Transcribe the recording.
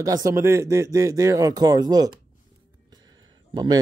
I got some of their cards. Look. My man.